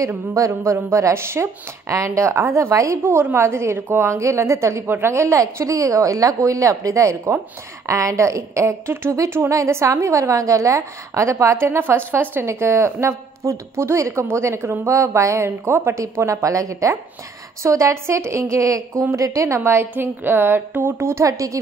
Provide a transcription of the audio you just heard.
ரொம்ப ரொம்ப ரொம்ப ரஷ்ஷு. அண்ட் அந்த வைபு ஒரு மாதிரி இருக்கும். அங்கேலேருந்து தள்ளி போடுறாங்க. இல்லை, ஆக்சுவலி எல்லா கோயில்லையும் அப்படி தான் இருக்கும். And to be ட்ரூனா இந்த சாமி வருவாங்கல்ல, அதை பார்த்தேன்னா ஃபர்ஸ்ட் எனக்கு நான் புது இருக்கும்போது எனக்கு ரொம்ப பயம் இருக்கும். பட் இப்போ நான் பழகிட்டேன். So that's it. இங்கே கும்பிட்டுட்டு நம்ம I think 2:30க்கு.